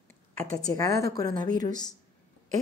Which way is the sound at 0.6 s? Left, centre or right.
Centre.